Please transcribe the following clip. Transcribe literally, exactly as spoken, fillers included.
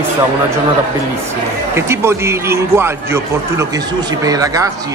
Una giornata bellissima. Che tipo di linguaggio è opportuno che si usi per i ragazzi?